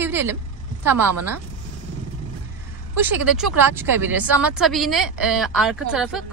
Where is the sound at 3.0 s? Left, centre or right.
Centre.